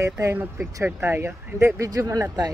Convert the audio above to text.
Tayo mag-picture tayo. Hindi, video muna tayo.